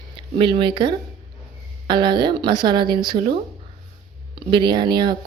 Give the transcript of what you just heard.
Meal maker, అలాగే మసాలా దినుసులు, బిర్యానీ ఆకు.